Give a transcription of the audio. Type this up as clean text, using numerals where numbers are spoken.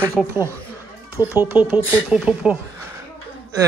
Pull, pull, pull. Pull, pull, pull, pull, pull, pull, pull, pull.